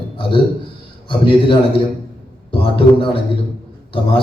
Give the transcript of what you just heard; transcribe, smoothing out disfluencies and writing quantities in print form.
അത് അഭിനയത്തിലാണെങ്കിലും പാട്ടുകൊണ്ടാണെങ്കിലും തമാശ.